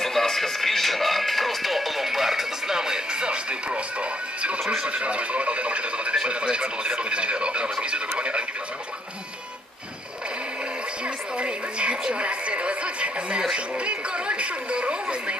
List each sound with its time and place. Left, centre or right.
0.0 s music: centre; by 4.6 s right
4.9 s radio: right
11.0 s television: right
13.7 s a sound: right